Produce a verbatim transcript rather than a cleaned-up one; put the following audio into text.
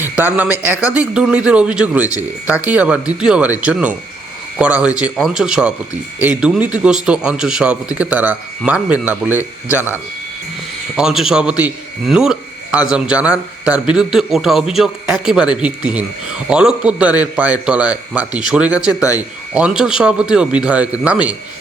তার নামে একাধিক দুর্নীতির অভিযোগ রয়েছে। তাকেই আবার দ্বিতীয়বারের জন্য করা হয়েছে অঞ্চল সভাপতি। এই দুর্নীতিগ্রস্ত অঞ্চল সভাপতিকে তারা মানবেন না বলে জানান। অঞ্চল সভাপতি নূর আজম জানান, তার বিরুদ্ধে ওঠা অভিযোগ একেবারে ভিত্তিহীন। অলোক পোদ্দারের পায়ের তলায় মাটি সরে গেছে, তাই অঞ্চল সভাপতি ও বিধায়কের নামে।